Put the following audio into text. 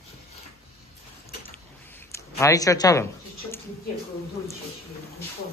Aici o țară. Ce e dulce și.